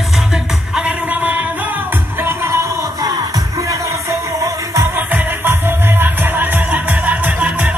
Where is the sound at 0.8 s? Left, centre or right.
Right.